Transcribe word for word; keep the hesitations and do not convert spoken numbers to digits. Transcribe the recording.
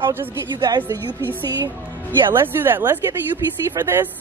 I'll just get you guys the U P C. Yeah, let's do that. Let's get the U P C for this.